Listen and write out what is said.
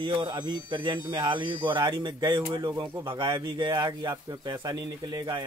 और अभी प्रेजेंट में हाल ही गोरारी में गए हुए लोगों को भगाया भी गया है कि आपके पैसा नहीं निकलेगा।